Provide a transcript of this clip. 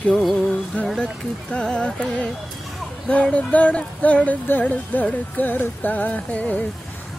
क्यों धड़कता है, धड़ धड़ धड़ धड़ धड़ करता है।